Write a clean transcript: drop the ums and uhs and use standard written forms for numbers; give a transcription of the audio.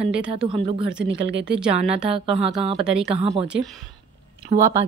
Sunday था तो हम लोग घर से निकल गए थे, जाना था कहाँ कहाँ पता नहीं कहाँ पहुँचे वो आप।